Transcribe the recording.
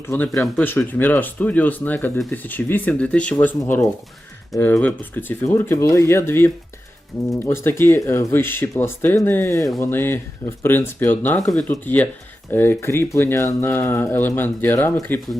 Вони прям пишуть Mirage Studios NECA 2008-2008 року випуску ці фігурки були. Є дві ось такі вищі пластини, вони в принципі однакові. Тут є кріплення на елемент діарами, кріплення.